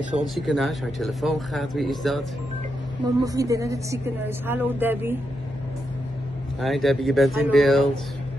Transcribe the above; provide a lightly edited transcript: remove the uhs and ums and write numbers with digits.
Zo'n ziekenhuis, haar telefoon gaat. Wie is dat? Mijn vriendin uit het ziekenhuis. Hallo Debbie. Hi Debbie, je bent in beeld.